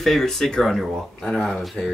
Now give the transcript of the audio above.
Favorite sticker on your wall? I don't have a favorite.